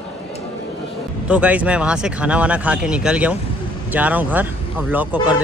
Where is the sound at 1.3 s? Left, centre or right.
Centre.